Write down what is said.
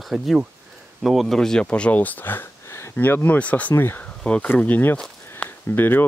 Ходил. Ну вот, друзья, пожалуйста. Ни одной сосны в округе нет. Береза.